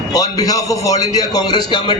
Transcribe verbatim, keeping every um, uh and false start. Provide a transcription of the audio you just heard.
On behalf of All India Congress Committee.